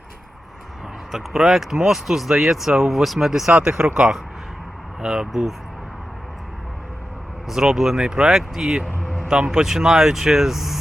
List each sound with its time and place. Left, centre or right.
1.1 s speech: centre
3.5 s speech: centre
7.4 s speech: centre
9.0 s a sound: centre
9.3 s speech: centre